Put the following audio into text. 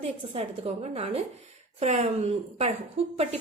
எக்ஸஸாக எடுத்துக்கோங்க. நான் ஹூக் பட்டி.